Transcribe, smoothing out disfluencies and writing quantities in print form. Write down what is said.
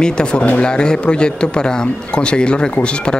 Formular ese proyecto para conseguir los recursos para